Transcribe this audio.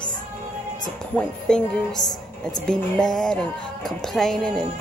To point fingers and to be mad and complaining and